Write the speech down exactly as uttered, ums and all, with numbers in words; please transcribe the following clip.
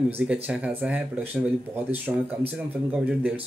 Music अच्छा खासा है, प्रोडक्शन वैल्यू बहुत ही स्ट्रॉन्ग है। कम से कम फिल्म का बजट डेढ़ सौ।